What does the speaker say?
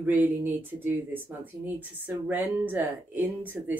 Really need to do this month. You need to surrender into this.